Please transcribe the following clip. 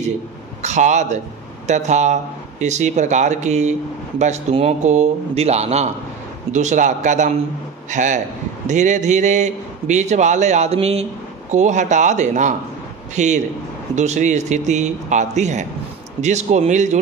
खाद तथा इसी प्रकार की वस्तुओं को दिलाना। दूसरा कदम है धीरे धीरे बीच वाले आदमी को हटा देना। फिर दूसरी स्थिति आती है जिसको मिलजुल।